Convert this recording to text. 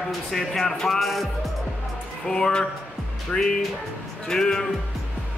The same count of 5, 4, 3, 2.